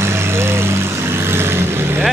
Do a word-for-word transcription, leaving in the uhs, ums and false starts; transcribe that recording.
Yeah.